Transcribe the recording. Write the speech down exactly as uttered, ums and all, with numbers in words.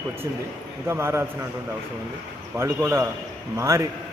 వచ్చింది, ఇంకా మారాల్సినటువంటి అవసరం ఉంది. వాళ్ళు కూడా మారి.